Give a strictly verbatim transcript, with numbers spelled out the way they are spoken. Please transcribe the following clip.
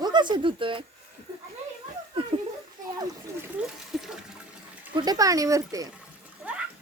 हो, कसे धुतोय? कुठे पाणी भरते?